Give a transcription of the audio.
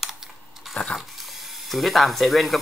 นะครับซื้อได้ตามเซเว่นก็